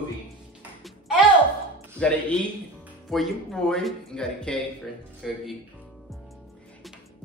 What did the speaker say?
Elf. We got an E for your boy and got a K for Cookie.